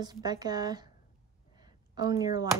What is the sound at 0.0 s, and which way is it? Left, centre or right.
Speech, centre.